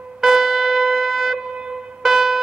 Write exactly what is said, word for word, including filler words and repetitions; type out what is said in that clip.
(no speech)